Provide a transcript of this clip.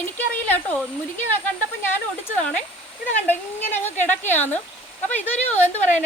എനിക്കറിയില്ല കേട്ടോ, മുരിങ്ങ കണ്ടപ്പോൾ ഞാൻ ഒടിച്ചതാണേ. ഇത് കണ്ടോ, ഇങ്ങനെ അങ്ങ് കിടക്കുകയാണ്. അപ്പൊ ഇതൊരു എന്ത് പറയാ,